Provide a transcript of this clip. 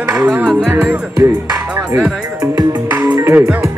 Tá 1-0 ainda? Ei, Tá 1-0 ainda? Ei.